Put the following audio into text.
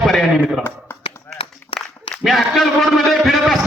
पर्याय नाही मित्रांनो. मी अक्कलकोटमध्ये फिरत.